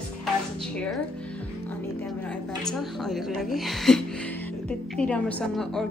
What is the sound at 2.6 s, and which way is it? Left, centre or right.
A woman's voice, centre.